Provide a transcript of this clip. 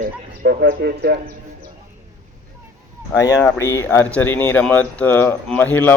પહોંચે છે. અહીંયા આપણી આર્ચરીની રમત મહિલાઓ.